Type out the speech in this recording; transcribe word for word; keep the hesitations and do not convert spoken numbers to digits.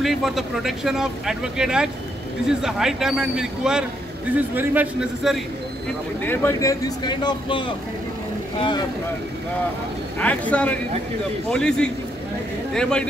For the Protection of Advocate Act. This is the high time and we require. This is very much necessary. If day by day this kind of uh, uh, uh, acts are in the policing day by day.